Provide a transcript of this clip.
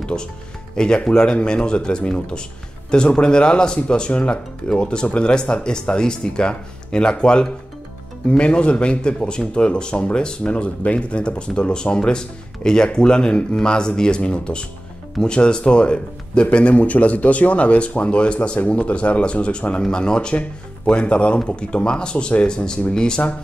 Eyacular en menos de 3 minutos. Te sorprenderá la situación o te sorprenderá esta estadística en la cual menos del 20% de los hombres, menos del 20-30% de los hombres eyaculan en más de 10 minutos. Mucho de esto depende mucho de la situación. A veces cuando es la segunda o tercera relación sexual en la misma noche, pueden tardar un poquito más o se sensibiliza.